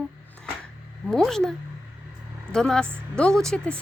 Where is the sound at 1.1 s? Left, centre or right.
Centre.